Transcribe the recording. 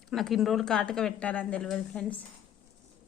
నాకు ఇన్ని రోజులు కాటుక పెట్టాలని తెలియదు ఫ్రెండ్స్.